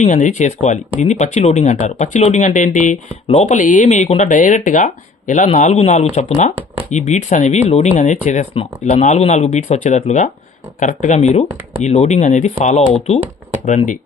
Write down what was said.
అనేది చేసుకోవాలి. దీన్ని పచ్చి లోడింగ్ అంటారు. పచ్చి లోడింగ్ అంటే ఏంటి? లోపల ఏమి వేయకుండా డైరెక్ట్గా ఇలా 4 4 చప్పున ఈ బీట్స్ అనేవి లోడింగ్ అనేది చేసేస్తున్నాం. ఇలా 4 4 బీట్స్ వచ్చేటట్లుగా కరెక్ట్గా మీరు ఈ లోడింగ్ అనేది ఫాలో అవుతూ రండి.